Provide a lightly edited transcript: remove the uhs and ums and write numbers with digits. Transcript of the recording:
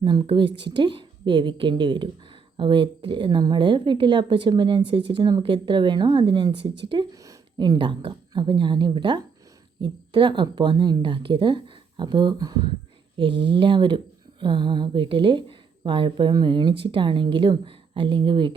നമുക്ക് വെച്ചിട്ട് വേവിക്കേണ്ടി വരും. അപ്പോൾ എത്ര നമ്മുടെ വീട്ടിലെ അപ്പച്ചെമ്പിനനുസരിച്ചിട്ട് നമുക്ക് എത്ര വേണോ അതിനനുസരിച്ചിട്ട് ഉണ്ടാക്കാം. അപ്പോൾ ഞാനിവിടെ ഇത്ര അപ്പമാണ് ഉണ്ടാക്കിയത്. അപ്പോൾ എല്ലാവരും വീട്ടിൽ വാഴപ്പഴം മേടിച്ചിട്ടാണെങ്കിലും അല്ലെങ്കിൽ വീട്ടിൽ.